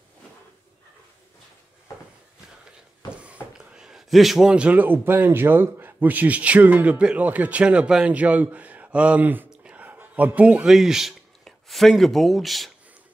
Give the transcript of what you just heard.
This one's a little banjo, which is tuned a bit like a tenor banjo. I bought these fingerboards.